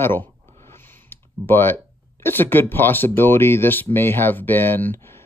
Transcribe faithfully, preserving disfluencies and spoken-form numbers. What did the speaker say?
Metal. But it's a good possibility this may have been.